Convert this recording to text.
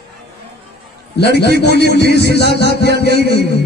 लड़की बोली 20 लाख रुपया नहीं लूंगी।